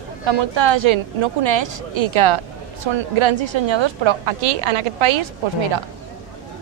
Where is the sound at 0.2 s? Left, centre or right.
Right.